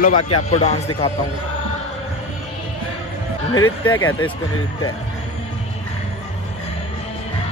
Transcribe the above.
चलो बाकी आपको डांस दिखाता हूँ। नृत्य कहते हैं इसको, नृत्य।